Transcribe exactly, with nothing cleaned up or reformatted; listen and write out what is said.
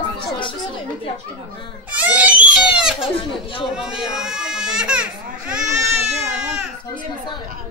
Çalışmıyordu, Ümit yaptı bunu. Çalışmıyordu. Çalışmasa.